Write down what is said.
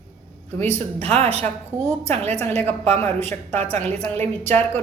तुम्ही सुद्धा अशा खूप चांगल्या चांगल्या गप्पा मारू शकता, चांगले चांगले विचार करू.